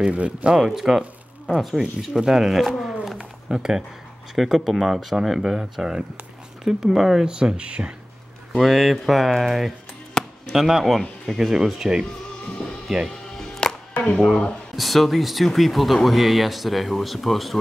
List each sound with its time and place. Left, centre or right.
0.1 s speech: right
0.6 s speech: centre
3.2 s a sound: centre
4.4 s speech: centre
7.2 s speech: centre
8.5 s speech: centre
10.2 s chop: centre
10.5 s speech: centre
13.4 s music: centre
14.8 s speech: centre